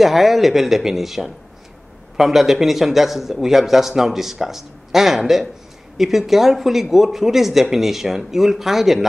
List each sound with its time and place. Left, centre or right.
0.0 s a man's voice: centre